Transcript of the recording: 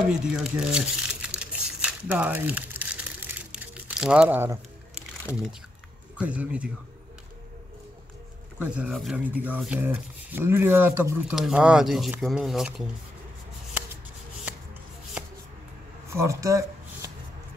Mitica che... Dai. No, rara. È mitico. Questo è mitico. Questa è la prima mitica che... L'unica carta brutta del momento. Ah, dici più o meno, ok. Forte.